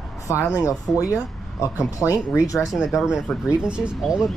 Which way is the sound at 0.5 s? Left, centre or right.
Left.